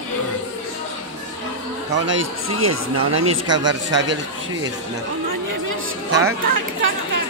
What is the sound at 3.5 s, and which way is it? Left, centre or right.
Speech, right.